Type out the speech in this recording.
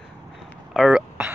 Or.